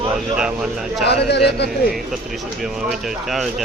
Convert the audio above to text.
ભાવ છે. આ માલના 4031 રૂપિયામાં વેચાય. 4000.